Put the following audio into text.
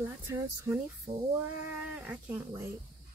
I turned 24. I can't wait.